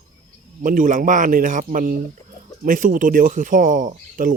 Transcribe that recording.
มันอยู่หลังบ้านนี่นะครับ มัน ไม่สู้ตัวเดียวก็คือพ่อจร